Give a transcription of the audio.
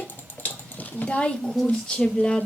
Daj kurcie blady.